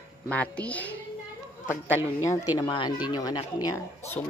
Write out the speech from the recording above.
Mati. Pagtalon niya, tinamaan din yung anak niya.